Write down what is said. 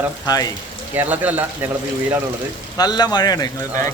Hi. കേരളത്തിലല്ല, ഞങ്ങളിപ്പോൾ UAE-യിലാണുള്ളത്. നല്ല മഴയാണ്. നിങ്ങൾ.